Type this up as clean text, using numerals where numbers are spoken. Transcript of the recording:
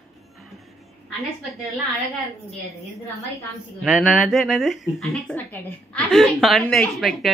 அன்எக்ஸ்பெக்டட்லாம் அழகா இருக்க முடியாது, இருக்கிற மாதிரி காமிச்சிக்க. என்னது என்னது? அன்எக்ஸ்பெக்டட். அன்எக்ஸ்பெக்டட்.